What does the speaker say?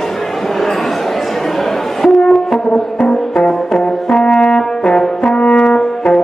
(no speech)